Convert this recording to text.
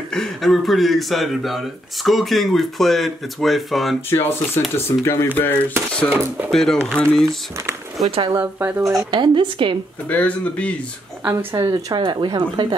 And we're pretty excited about it. Skull King, we've played. It's way fun. She also sent us some gummy bears, some Bit-O-Honeys. Which I love, by the way. And this game. The Bears and the Bees. I'm excited to try that. We haven't played that.